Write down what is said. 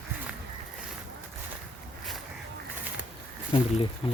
കണ്ടില്ലേ?